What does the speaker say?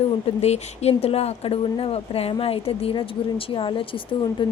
ఉంటుంది. ఇంతలో అక్కడ ఉన్న ప్రేమ అయితే ధీరజ్ గురించి ఆలోచిస్తూ ఉంటుంది.